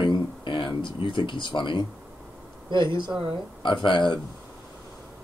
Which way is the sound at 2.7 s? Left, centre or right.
Right.